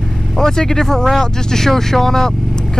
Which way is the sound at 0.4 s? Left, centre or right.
Centre.